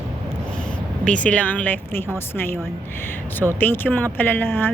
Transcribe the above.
Busy lang ang life ni host ngayon. So, thank you mga palalabs.